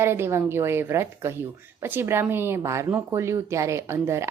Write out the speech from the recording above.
ત્યારે દેવાંગીઓએ વ્રત કહ્યું. પછી બ્રાહ્મણીએ બારણું ખોલ્યું ત્યારે અંદર.